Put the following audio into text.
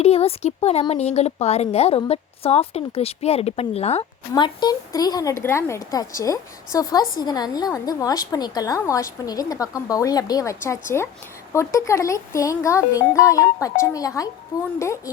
வீடியோவை ஸ்கிப் பண்ணாமல் நீங்களும் பாருங்கள். ரொம்ப சாஃப்ட் அண்ட் கிறிஸ்பியாக ரெடி பண்ணலாம். மட்டன் 300 கிராம் எடுத்தாச்சு. ஸோ ஃபர்ஸ்ட் இதை நல்லா வந்து வாஷ் பண்ணிக்கலாம். வாஷ் பண்ணிவிட்டு இந்த பக்கம் பவுலில் அப்படியே வச்சாச்சு. பொட்டுக்கடலை, தேங்காய், வெங்காயம், பச்சை மிளகாய், பூண்டு,